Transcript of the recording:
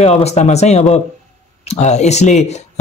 अवस्थामा चाहिँ अब यसले।